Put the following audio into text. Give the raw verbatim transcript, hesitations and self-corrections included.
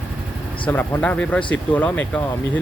สำหรับ Honda Wave หนึ่งร้อยสิบ ตัวล้อแม็กก็มีให้